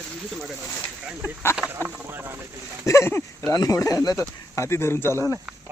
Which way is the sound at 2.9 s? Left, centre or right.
Left.